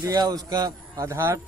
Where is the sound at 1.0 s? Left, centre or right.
Right.